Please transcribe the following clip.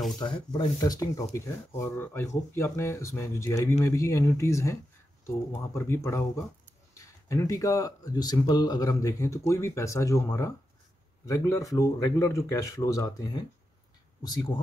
होता है। बड़ा इंटरेस्टिंग टॉपिक है और I hope कि आपने इसमें जो जीआईबी में भी एन्युटीज़ हैं तो वहाँ पर भी पढ़ा होगा। एन्युटी का जो सिंपल अगर हम देखें तो कोई भी पैसा जो हमारा रेगुलर जो कैश फ्लोज आते हैं उसी को हम।